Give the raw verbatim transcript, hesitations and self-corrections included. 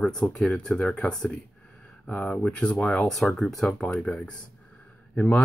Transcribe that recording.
It's located to their custody, uh, which is why all S A R groups have body bags. In my